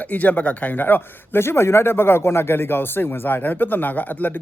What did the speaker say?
agent ဘက်ကခံယူတာ။အဲ့တော့လက်ရှိမှာ United ဘက်က Conor Gallagher ကိုစိတ်ဝင်စားတယ်ဒါပေမဲ့ပြဿနာက Atletico